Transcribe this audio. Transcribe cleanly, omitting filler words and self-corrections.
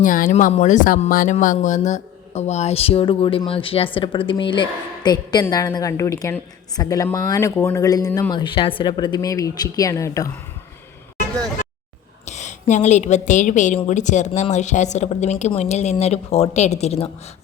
ഞാനും അമ്മോളും സമ്മാനം വാങ്ങുമെന്ന് വാശിയോടുകൂടി മഹിഷാസുര പ്രതിമയിലെ തെറ്റെന്താണെന്ന് കണ്ടുപിടിക്കാൻ സകലമാന കോണുകളിൽ നിന്നും മഹിഷാസുര പ്രതിമയെ വീക്ഷിക്കുകയാണ് കേട്ടോ. ഞങ്ങൾ 27 പേരും കൂടി ചേർന്ന് മഹിഷാസുര പ്രതിമയ്ക്ക് മുന്നിൽ നിന്നൊരു ഫോട്ടോ എടുത്തിരുന്നു.